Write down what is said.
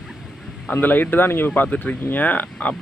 அந்த லைட்டு தான் நீங்கள் இப்போ பார்த்துட்ருக்கீங்க.